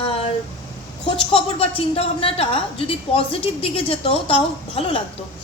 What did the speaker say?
খোঁজ খবর বা চিন্তাভাবনাটা যদি পজিটিভ দিকে যেত তাও ভালো লাগতো।